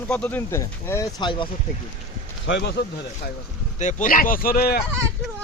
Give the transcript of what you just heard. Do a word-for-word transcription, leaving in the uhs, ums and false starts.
কতদিন তে? এ ছয় বছর থেকে। ছয় বছর ধরে। ছয় বছর। তে প্রতি বছরে।